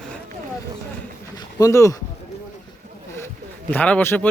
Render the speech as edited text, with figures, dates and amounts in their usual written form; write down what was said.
বন্ধু ধারা বসে।